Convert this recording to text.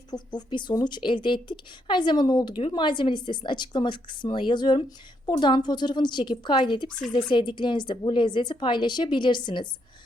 Puf puf bir sonuç elde ettik. Her zaman olduğu gibi malzeme listesini açıklama kısmına yazıyorum. Buradan fotoğrafını çekip kaydedip siz de sevdiklerinizle bu lezzeti paylaşabilirsiniz.